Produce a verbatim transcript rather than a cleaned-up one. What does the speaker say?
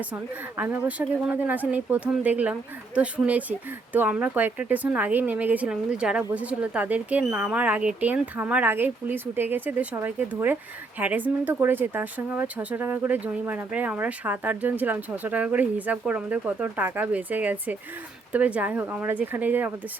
Station. আমি অবশ্য আগে কোনো দিন আসিনি, প্রথম দেখলাম, তো শুনেছি। তো আমরা কয়েকটা স্টেশন আগেই নেমে গেছিলাম, কিন্তু যারা বসেছিল তাদেরকে নামার আগে, ট্রেন থামার আগেই পুলিশ উঠে গেছে, দিয়ে সবাইকে ধরে হ্যারাসমেন্ট তো করেছে, তার সঙ্গে আবার ছশো টাকা করে জরিমানা। প্রায় আমরা সাত আটজন ছিলাম, ছশো টাকা করে হিসাব করে আমাদের কত টাকা বেঁচে গেছে। তবে যাই হোক, আমরা যেখানে যাই আমাদের।